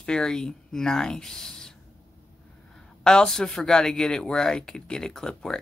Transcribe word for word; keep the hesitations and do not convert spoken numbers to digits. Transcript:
Very nice. I also forgot to get it where I could get a clip where it